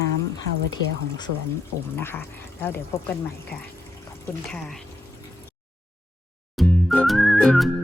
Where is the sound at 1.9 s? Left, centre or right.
Centre.